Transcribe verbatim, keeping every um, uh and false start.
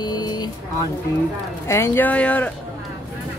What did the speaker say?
Andi. Enjoy your.